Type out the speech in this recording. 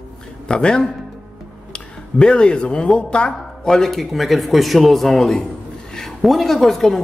Tá vendo? Beleza, vamos voltar. Olha aqui como é que ele ficou estilosão ali. A única coisa que eu não